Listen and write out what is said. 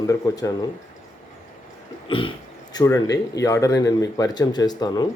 ముందరకు వచ్చాను. చూడండి, ఈ ఆర్డర్ని నేను మీకు పరిచయం చేస్తాను.